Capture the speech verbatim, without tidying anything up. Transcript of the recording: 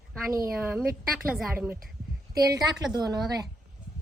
आणि अं, मीठ टाकलं, जाड मीठ. तेल टाकलं दोन वगळ्या.